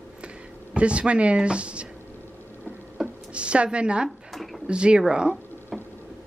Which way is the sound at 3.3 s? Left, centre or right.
Right.